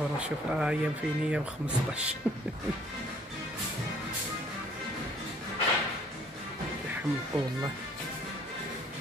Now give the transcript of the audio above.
شوف راه هي فين هي ب 15. يحمقوا والله.